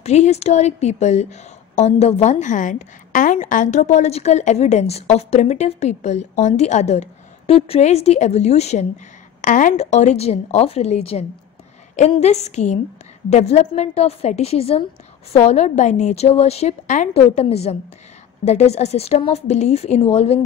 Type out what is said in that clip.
Prehistoric people on the one hand and anthropological evidence of primitive people on the other to trace the evolution and origin of religion. In this scheme, development of fetishism followed by nature worship and totemism, that is a system of belief involving